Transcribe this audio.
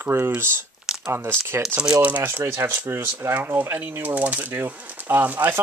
Screws on this kit. Some of the older Master Grades have screws. I don't know of any newer ones that do. I found